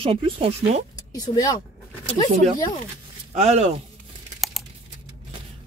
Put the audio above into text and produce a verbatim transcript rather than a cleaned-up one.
En plus, franchement. Ils sont bien. En vrai, ils sont bien. Alors.